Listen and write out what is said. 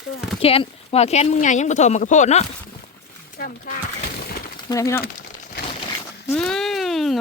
แคนว่าแคนมึงใหญ่ยังบ่โทรมากระโพดเนาะ สำคัญ มึงไงพี่น้อง